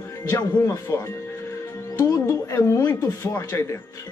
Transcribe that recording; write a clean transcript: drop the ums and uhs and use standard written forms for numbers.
De alguma forma. Tudo é muito forte aí dentro.